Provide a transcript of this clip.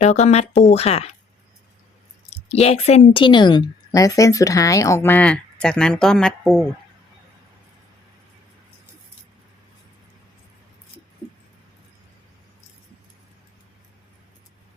เราก็มัดปูค่ะ แยกเส้นที่หนึ่งและเส้นสุดท้ายออกมา จากนั้นก็มัดปู